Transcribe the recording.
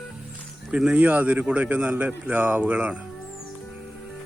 പിന്നെ ഈ അതിര് കൂടെയൊക്കെ നല്ല പ്ലാവുകളാണ്.